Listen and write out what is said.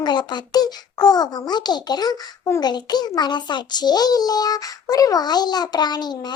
உங்களை பார்த்து கோபமா கேட்குறான், உங்களுக்கு மனசாட்சியே இல்லையா? ஒரு வாயில்லா பிராணி.